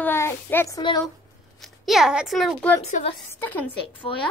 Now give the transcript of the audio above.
That's a little, yeah, that's a little glimpse of a stick insect for you.